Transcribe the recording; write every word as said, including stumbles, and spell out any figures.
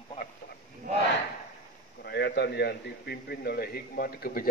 Empat. Kerakyatan yang dipimpin oleh hikmat kebijaksanaan.